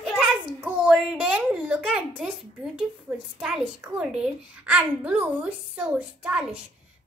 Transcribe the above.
It has golden. Look at this beautiful stylish golden and blue, so stylish.